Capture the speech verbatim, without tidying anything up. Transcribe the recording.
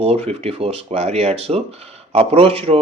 Four fifty four square yards. Approach road.